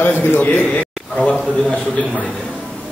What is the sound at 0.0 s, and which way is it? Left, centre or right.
A man's voice, left.